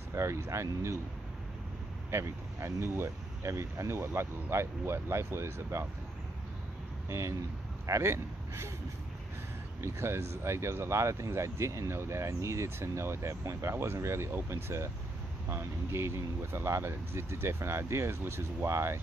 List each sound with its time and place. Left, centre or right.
0.1 s speech: right
2.0 s speech: right
7.1 s speech: right
9.8 s speech: right